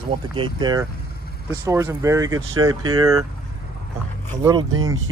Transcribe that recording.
Want the gate there. This door's in very good shape here. A little ding